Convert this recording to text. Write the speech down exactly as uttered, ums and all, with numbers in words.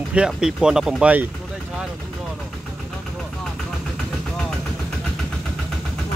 ភៈពីរពាន់ដប់ប្រាំបី។